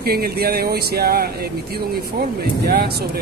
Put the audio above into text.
En el día de hoy se ha emitido un informe ya sobre